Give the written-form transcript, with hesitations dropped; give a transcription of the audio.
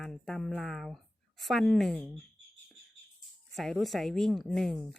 ตำลาว ฟัน1สายรูดสายวิ่ง1